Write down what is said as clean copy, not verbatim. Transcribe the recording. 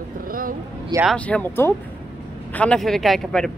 Ja, is helemaal top. We gaan even weer kijken bij de